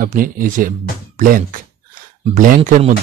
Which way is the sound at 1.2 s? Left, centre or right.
Right.